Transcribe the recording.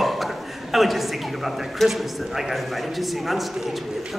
I was just thinking about that Christmas that I got invited to sing on stage with the